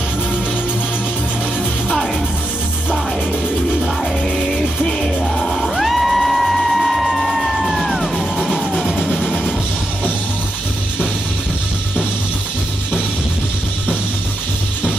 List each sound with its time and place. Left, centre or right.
4.6 s music: centre
9.1 s music: right